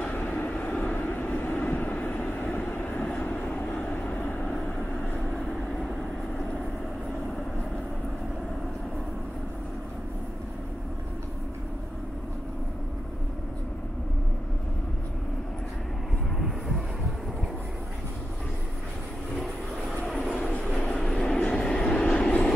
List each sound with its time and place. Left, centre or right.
0.0 s vehicle: left
16.3 s vehicle: centre
20.1 s vehicle: centre
20.4 s train: left
20.7 s vehicle: centre
21.4 s train: centre